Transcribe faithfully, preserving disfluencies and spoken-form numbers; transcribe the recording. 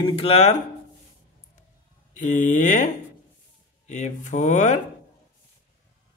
Green color. A, A for.